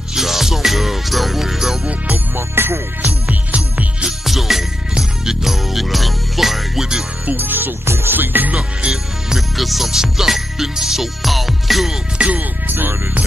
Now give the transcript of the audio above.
It's on barrel, barrel of my chrome. Tootie, tootie, you dumb. You can't fuck with it, fool, so don't say nothing. Niggas, I'm stomping, so I'll dump, dump.